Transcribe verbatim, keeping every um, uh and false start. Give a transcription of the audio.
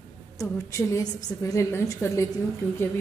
तो चलिए सबसे पहले लंच कर लेती हूँ, क्योंकि अभी।